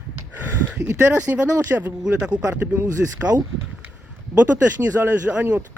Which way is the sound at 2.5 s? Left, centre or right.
Right.